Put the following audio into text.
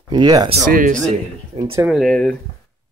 Yeah, seriously. Intimidated. Intimidated.